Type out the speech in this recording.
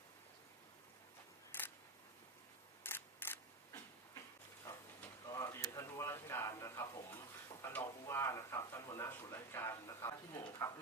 ครับก็เรียนท่านผู้ว่าราชการนะครับ ผมท่านรองผู้ว่านะครับท่านหัวหน้าส่วนราชการนะครับที่หนึ่งครับ